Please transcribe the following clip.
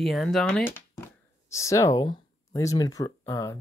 End on it. So, leaves me to